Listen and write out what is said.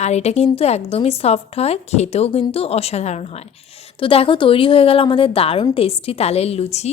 আর এটা কিন্তু একদমই সফট হয়, খেতেও কিন্তু অসাধারণ হয়। তো দেখো তৈরি হয়ে গেল আমাদের দারুণ টেস্টি তালের লুচি।